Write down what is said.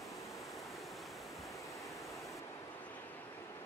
(no speech)